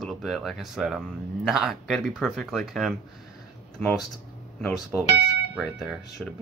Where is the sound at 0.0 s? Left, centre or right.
Centre.